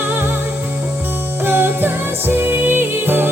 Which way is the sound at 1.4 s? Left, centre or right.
Right.